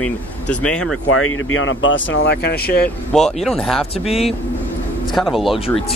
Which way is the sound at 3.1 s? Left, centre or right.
Centre.